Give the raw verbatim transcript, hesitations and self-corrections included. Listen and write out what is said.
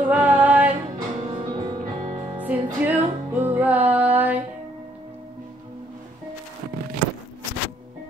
Arrived, since you arrived.